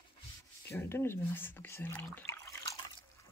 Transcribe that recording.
Gördünüz mü nasıl güzel oldu?